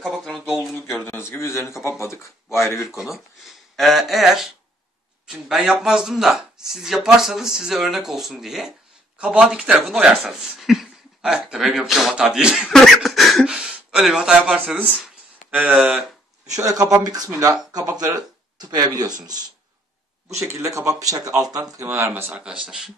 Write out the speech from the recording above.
Kabaklarımızı doldurduk gördüğünüz gibi, üzerini kapatmadık. Bu ayrı bir konu. Eğer, şimdi ben yapmazdım da siz yaparsanız size örnek olsun diye kabağın iki tarafını oyarsanız. Hayatta benim yapacağım hata değil. Öyle bir hata yaparsanız şöyle kabağın bir kısmıyla kabakları tıpayabiliyorsunuz. Bu şekilde kabak pişerken alttan kıyma vermez arkadaşlar.